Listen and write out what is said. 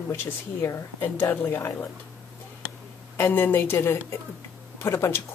Which is here, and Dudley Island. And then they put a bunch of